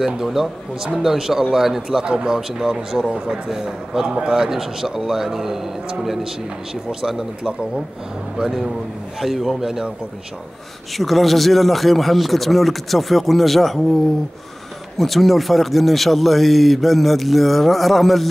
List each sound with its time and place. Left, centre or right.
0.0 s a man's voice: centre
4.5 s a man's voice: centre
11.0 s speech: centre
15.0 s speech: centre